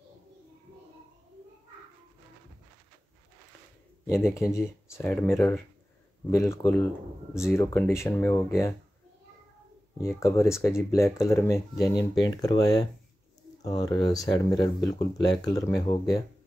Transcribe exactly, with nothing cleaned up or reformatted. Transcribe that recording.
ये देखें जी, side mirror बिल्कुल ज़ीरो कंडीशन में हो गया। ये कवर इसका जी ब्लैक कलर में जेन्युइन पेंट करवाया है और साइड मिरर बिल्कुल ब्लैक कलर में हो गया।